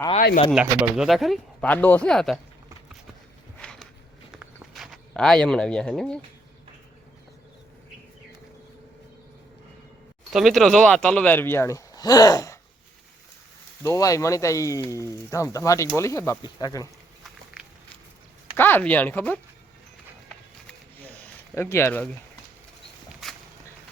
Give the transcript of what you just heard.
આય મારી નાખે બાબુ, જોતા ખરી પાડો છે આ તા. આ હમણાં વ્યા છે ને. તો મિત્રો જો આ તલવાર વિયાણી દોવાઈ મણી તા ઈ ધમ ધમાટી બોલી છે બાપી આગળ. કાર વિયાણી ખબર? 11 વાગે.